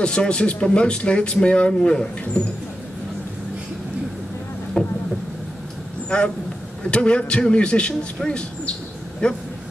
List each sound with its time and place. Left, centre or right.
0.0 s speech: centre
4.8 s speech: centre
6.0 s speech: left